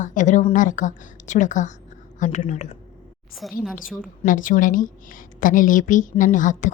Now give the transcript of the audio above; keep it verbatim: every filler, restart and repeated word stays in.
ఎవరో ఉన్నారక్క, చూడక్క అంటున్నాడు. సరే నన్ను చూడు నన్ను చూడని తను లేపి నన్ను హత్తుకు.